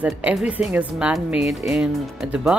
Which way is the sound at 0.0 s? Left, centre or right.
Centre.